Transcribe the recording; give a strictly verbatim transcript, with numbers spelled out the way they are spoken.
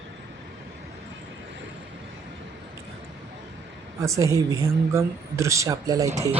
असं हे विहंगम दृश्य आपल्याला इथे.